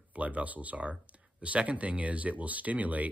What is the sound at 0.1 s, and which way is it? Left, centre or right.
Speech, right.